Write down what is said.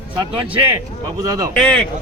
7 200 बाबू जाधव. एक.